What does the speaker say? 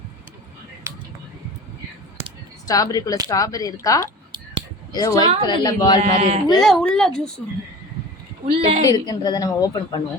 ஸ்ட்ராபெரிக்குள்ள strawberry இருக்கா? ஏதோ white கலர்ல பால் மாதிரி இருக்கு. உள்ள உள்ள ஜூஸ் வரும். உள்ள. எப்படி இருக்குன்றதை நம்ம ஓபன் பண்ணுவோம்.